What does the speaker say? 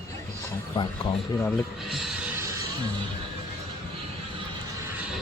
ของฝากของที่ระลึก